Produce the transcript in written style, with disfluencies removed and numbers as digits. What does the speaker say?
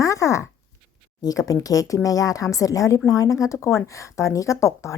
ค่ะ นี่ก็เป็นเค้กที่แม่ย่าทำเสร็จแล้วเรียบร้อยนะคะ ทุกคน ตอนนี้ก็ตกตอน